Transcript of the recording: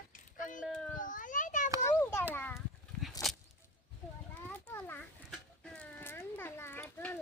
Kangra.